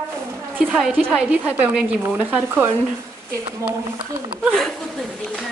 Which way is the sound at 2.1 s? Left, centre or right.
Right.